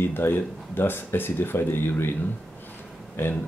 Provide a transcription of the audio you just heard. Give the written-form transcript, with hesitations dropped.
Diet does acidify the urine, and